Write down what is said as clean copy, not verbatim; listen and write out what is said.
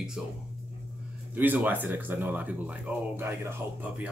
Weeks old. The reason why I said that, because I know a lot of people are like, oh, gotta get a Hulk puppy.